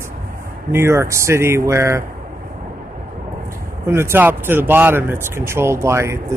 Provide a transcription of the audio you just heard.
New York City, where from the top to the bottom it's controlled by the